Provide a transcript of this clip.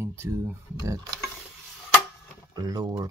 Into that lower